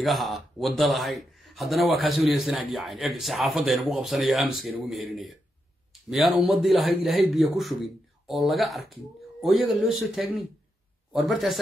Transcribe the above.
Ah wadda lahayn, haddana waa kaasoo leeya Sanaag iyo Cayn. Eg saxaafadda inagu qabsanaya, aamuska inagu meherinaya. Miyaan ummaddii lahayd Ilaahay biyo ku shubin oo laga arkin oo iyaga loo soo taagnayn? War bartaas.